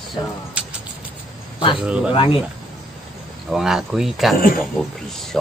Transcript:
Pas langit. Wong aku iki kang monggo bisa.